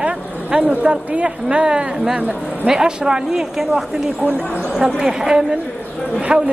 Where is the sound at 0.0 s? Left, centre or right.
Centre.